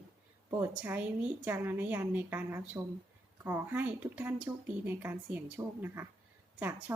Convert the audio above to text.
โปรดใช้วิจารณญาณในการรับชม ขอให้ทุกท่านโชคดีในการเสี่ยงโชคนะคะ จากช่อง